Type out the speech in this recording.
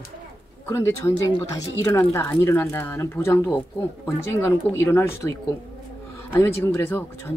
그런데 전쟁도 다시 일어난다 안 일어난다는 보장도 없고 언젠가는 꼭 일어날 수도 있고 아니면 지금 그래서 그